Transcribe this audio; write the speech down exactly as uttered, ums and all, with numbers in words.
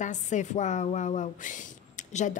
تاع الصيف. واو واو واو، j'adore.